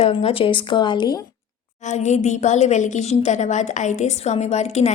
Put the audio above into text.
చేసుకోవాలి. అలాగే దీపాలు వెలిగించిన తర్వాత అయితే స్వామివారికి.